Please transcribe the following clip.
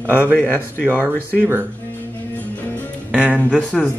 of a SDR receiver. And this is